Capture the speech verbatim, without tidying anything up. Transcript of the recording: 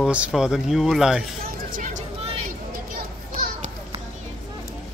For the new life.